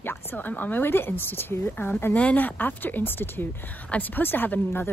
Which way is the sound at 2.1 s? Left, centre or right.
Left.